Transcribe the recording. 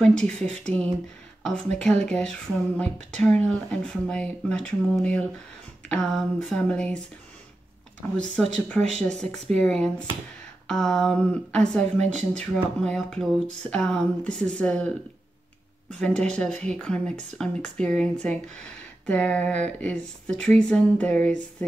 2015 of McElligott from my paternal and from my matrimonial families. It was such a precious experience. As I've mentioned throughout my uploads, this is a vendetta of hate crime I'm experiencing. There is the treason, there is